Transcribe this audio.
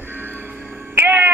Yeah!